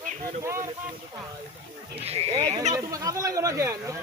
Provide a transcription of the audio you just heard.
বিভিন্ন পর্যায়ের নেতৃবৃন্দ তারা। এই তোমরা কাজে লাগো না কেন?